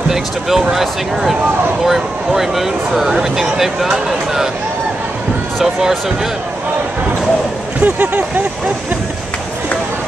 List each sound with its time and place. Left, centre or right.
0.1 s speech: centre
5.6 s speech: centre
7.8 s speech: right